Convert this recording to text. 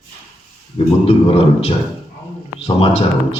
మీ ముందు వివరాలు ఇచ్చారు, సమాచారం.